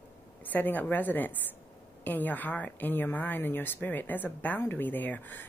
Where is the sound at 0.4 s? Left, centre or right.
Left.